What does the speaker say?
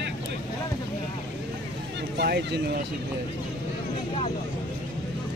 পায়ের জন্য অসুবিধা হয়েছে।